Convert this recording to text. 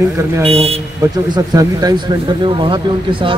करने आए हो, बच्चों के साथ family time spend करने हो, वहाँ पे उनके साथ।